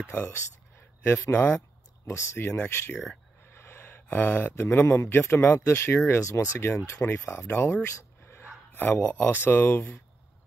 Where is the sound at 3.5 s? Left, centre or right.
Left.